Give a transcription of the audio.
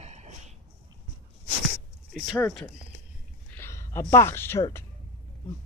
A turtle. A box turtle.